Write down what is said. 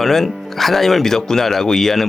하나님을 믿었구나라고 이해하는.